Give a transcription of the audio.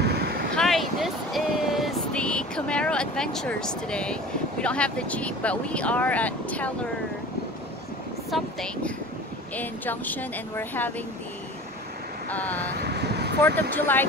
Hi, this is the Camaro Adventures today. We don't have the Jeep, but we are at Teller something in Junction, and we're having the 4th of July.